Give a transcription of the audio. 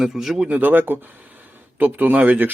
Вони тут живуть недалеко. Тобто навіть якщо